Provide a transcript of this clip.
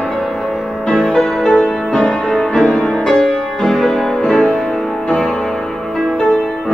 (no speech)